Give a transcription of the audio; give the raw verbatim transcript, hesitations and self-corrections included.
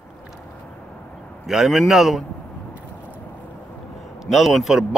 Got him another one. Another one for the